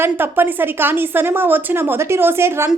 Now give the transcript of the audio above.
Run తప్పనిసరి. కానీ cinema వచ్చిన మొదటి రోజే రన్.